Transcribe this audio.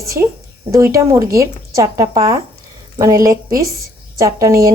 দুইটা মুরগির চারটা পা মানে লেগ পিস চারটা নিয়ে।